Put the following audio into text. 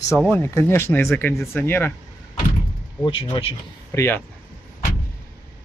В салоне, конечно, из-за кондиционера очень-очень приятно.